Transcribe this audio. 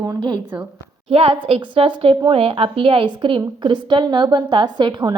घ्यायचं. ह्याच एक्स्ट्रा स्टेपमुळे आपली ice cream crystal न बनता सेट होणार.